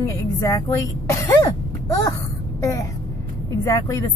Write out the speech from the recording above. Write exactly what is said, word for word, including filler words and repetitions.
Exactly, ugh, ugh, exactly the